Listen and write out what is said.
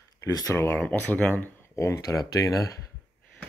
Lyustralar ham osilgan. O'ng tarafda yana.